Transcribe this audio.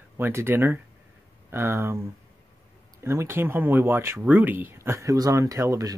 Went to dinner. And then we came home and we watched Rudy. It was on television.